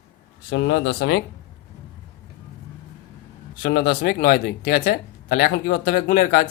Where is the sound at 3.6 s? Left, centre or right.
Left.